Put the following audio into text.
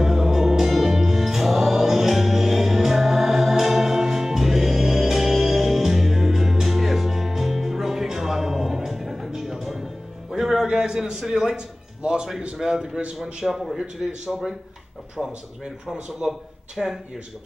Yes, the real king of rock and roll right there. Good job, buddy. Well, here we are, guys, in the City of Lights, Las Vegas, Nevada, at the Grace of One Chapel. We're here today to celebrate a promise that was made, a promise of love 10 years ago.